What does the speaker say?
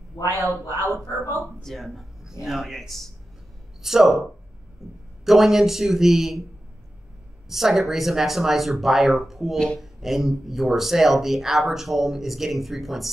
Wild, wild purple. Yeah. No, yikes. So, going into the second reason, maximize your buyer pool and your sale. The average home is getting 3.6.